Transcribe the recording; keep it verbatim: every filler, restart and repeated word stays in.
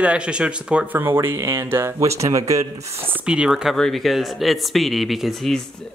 That actually showed support for Morty and uh, wished him a good, speedy recovery, because it's speedy because he's